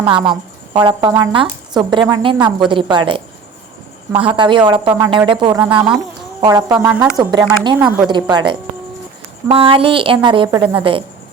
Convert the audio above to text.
നാമം ഒളപ്പമണ്ണ സുബ്രഹ്മണ്യൻ നമ്പൂതിരിപ്പാട്. മഹാകവി ഒളപ്പമണ്ണയുടെ പൂർണ്ണനാമം ഒളപ്പമണ്ണ സുബ്രഹ്മണ്യൻ നമ്പൂതിരിപ്പാട്. മാലി എന്നറിയപ്പെടുന്നത്?